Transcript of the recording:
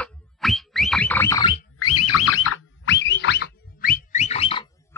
(no speech)